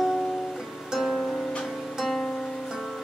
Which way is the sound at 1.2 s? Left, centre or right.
Centre.